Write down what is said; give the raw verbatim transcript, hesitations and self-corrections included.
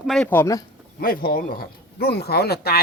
ไม่ได้ผอมนะ ไม่พร้อมหรอกครับ รุ่นเขาน่ะตาย